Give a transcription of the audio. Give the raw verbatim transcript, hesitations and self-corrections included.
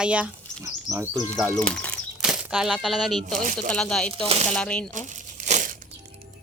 Kaya. Na ito sa dalong. Kala talaga dito. Ito talaga itong salarin, oh.